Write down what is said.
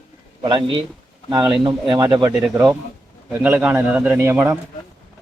வழங்கி நாங்கள் இன்னும் ஏமாற்றப்பட்டிருக்கிறோம். எங்களுக்கான நிரந்தர நியமனம்.